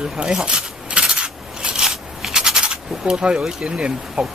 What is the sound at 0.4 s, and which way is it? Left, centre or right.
Coin, right.